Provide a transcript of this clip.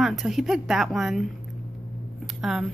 So he picked that one.